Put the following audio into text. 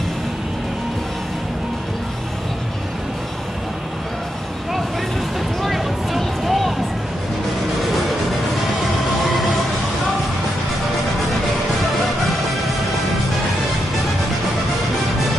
Bro, what is this tutorial? It's so long.